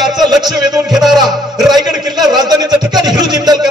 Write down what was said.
लक्ष वेधून घेणारा रायगड किल्ला राजधानीचं ठिकाण हिरोजी इंदलकर.